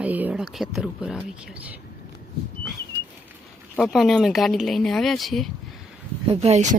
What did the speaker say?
વાળા ખેતર ઉપર આવી ગયા છે. પપ્પાને અમે ગાડી લઈને આવ્યા છીએ. ભાઈ.